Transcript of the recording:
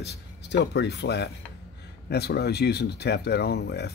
It's still pretty flat. That's what I was using to tap that on with.